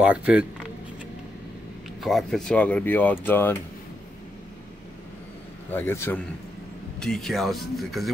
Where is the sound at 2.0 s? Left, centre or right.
Centre.